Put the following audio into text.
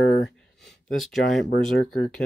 This giant berserker